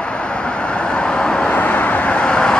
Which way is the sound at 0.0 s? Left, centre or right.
Centre.